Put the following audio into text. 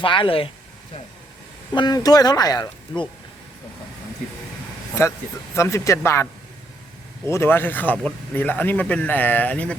ฟ้าเลย ใช่ มันถ้วยเท่าไหร่อ่ะ ลูก 30 37 บาท โอ้แต่ว่าแค่ขอบก็ดีละอันนี้มันเป็น